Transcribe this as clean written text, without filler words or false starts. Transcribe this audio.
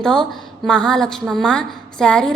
Mahalakshmamma sari.